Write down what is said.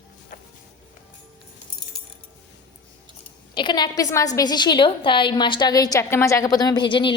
এখানে এক পিস মাছ বেশি ছিল, তাই মাছটা আগে, এই চারটে মাছ আগে প্রথমে ভেজে নিলাম।